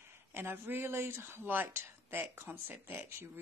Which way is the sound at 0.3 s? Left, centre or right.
Right.